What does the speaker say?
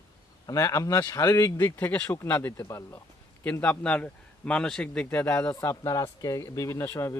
মানে আপনার শারীরিক দিক থেকে সুখ না দিতে পারলো, কিন্তু আপনার মানসিক দিক থেকে দেখা যাচ্ছে আপনার আজকে বিভিন্ন সময়।